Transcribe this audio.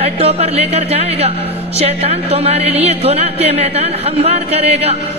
अड्डों पर लेकर जाएगा। शैतान तुम्हारे लिए गुनाह के मैदान हमवार करेगा।